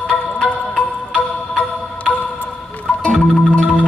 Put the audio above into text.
(no speech)